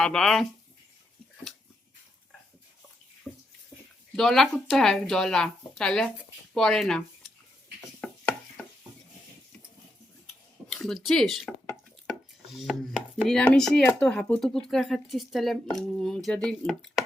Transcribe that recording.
বাবা, দলা করতে হয়, দলা, তাহলে পরে না, বুঝছিস? নিরামিষই এত হাপুতুপুত করে খাচ্ছিস, তাহলে যদি।